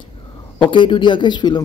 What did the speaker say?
Oke, itu dia guys film.